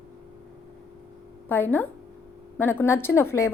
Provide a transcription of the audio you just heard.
పైన మనకు నచ్చిన ఫ్లేవర్.